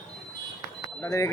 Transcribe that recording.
আপনাদের।